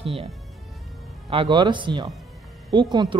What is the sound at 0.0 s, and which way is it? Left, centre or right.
Speech, right.